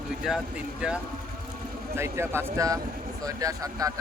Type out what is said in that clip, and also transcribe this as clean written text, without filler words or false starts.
দুইটা, তিনটা, চারটা, পাঁচটা, ছয়টা, সাতটা, আটটা।